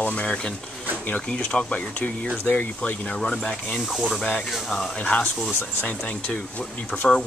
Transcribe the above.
All-American. You know, can you just talk about your 2 years there? You played, you know, running back and quarterback in high school, the same thing too. What do you prefer?